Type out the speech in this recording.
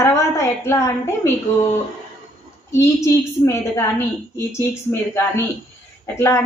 తర్వాత ఎట్లా అంటే మీకు ఈ చీక్స్ మీద కానీ, ఈ చీక్స్ మీద కానీ ఎట్లా.